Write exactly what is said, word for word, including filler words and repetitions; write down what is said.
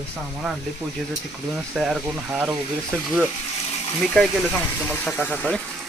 सामान आणले पूजेचं तिकडूनच तयार करून, हार वगैरे सगळं. मी काय केलं सांगतो तुम्हाला. सकाळ सकाळी.